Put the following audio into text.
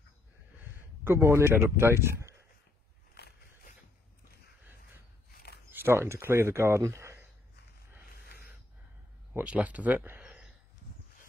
Good morning. Shed update. Starting to clear the garden. What's left of it.